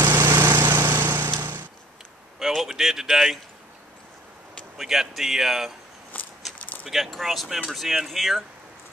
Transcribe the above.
Well, what we did today, we got cross members in here.